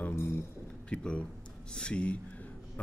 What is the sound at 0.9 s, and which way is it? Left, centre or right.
Speech, left.